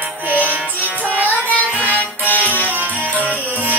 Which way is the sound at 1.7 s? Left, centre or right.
Left.